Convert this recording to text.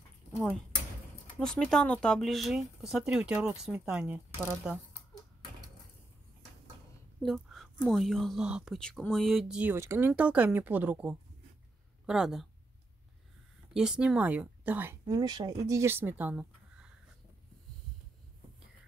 Ой, ну сметану-то оближи. Посмотри, у тебя рот в сметане, борода. Да, моя лапочка, моя девочка. Не толкай мне под руку. Рада. Я снимаю. Давай, не мешай. Иди ешь сметану.